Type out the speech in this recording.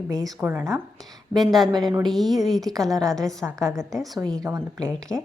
ಬೇಯಿಸ್ಕೊಳ್ಳೋಣ. ಬೆಂದಾದಮೇಲೆ ನೋಡಿ, ಈ ರೀತಿ ಕಲರ್ ಆದರೆ ಸಾಕಾಗುತ್ತೆ. ಸೊ ಈಗ ಒಂದು ಪ್ಲೇಟ್ಗೆ.